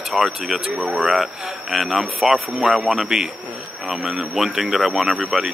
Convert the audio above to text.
Hard to get to where we're at, and I'm far from where I want to be. And one thing that I want everybody